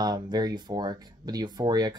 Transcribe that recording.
Very euphoric. But the euphoria